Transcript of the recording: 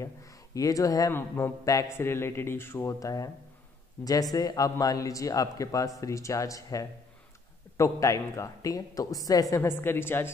ये जो है पैक से रिलेटेड इशू होता है। जैसे अब मान लीजिए आपके पास रिचार्ज है टॉक टाइम का, ठीक है, तो उससे SMS का रिचार्ज।